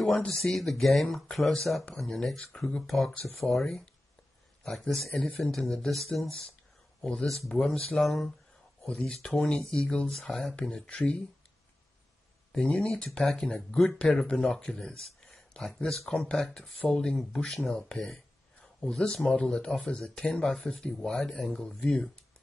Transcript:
You want to see the game close up on your next Kruger Park safari? Like this elephant in the distance, or this boomslang, or these tawny eagles high up in a tree? Then you need to pack in a good pair of binoculars, like this compact folding Bushnell pair, or this model that offers a 10 by 50 wide-angle view.